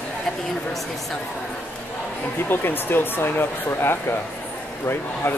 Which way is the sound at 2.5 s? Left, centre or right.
Left.